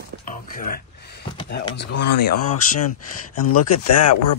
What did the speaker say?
Okay. That one's going on the auction. And look at that. We're